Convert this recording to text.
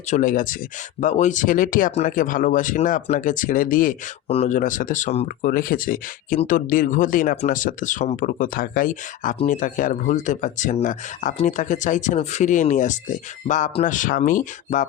চলে গেছে, বা ওই ছেলেটি আপনাকে ভালোবাসে না, আপনাকে ছেড়ে দিয়ে অন্যজনের সাথে সম্পর্ক রেখেছে, কিন্তু দীর্ঘদিন আপনার সাথে সম্পর্ক থাকায় আপনি তাকে আর ভুলতে পারছেন না। আপনি তাকে চাইছেন ফিরিয়ে নিয়ে আসতে, বা আপনার স্বামী বা।